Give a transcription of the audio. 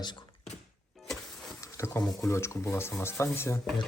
В такому кульочку була сама станція.